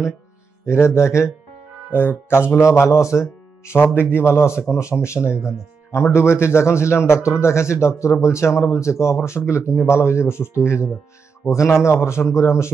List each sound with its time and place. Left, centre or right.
0.7 s a man's voice: left
1.9 s speech: left
2.8 s a man's voice: left
5.3 s speech: centre
5.9 s a man's voice: left